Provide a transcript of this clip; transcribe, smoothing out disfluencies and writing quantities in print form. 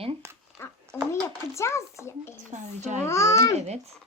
Onu yapacağız ya. Lütfen rica ediyorum. Evet.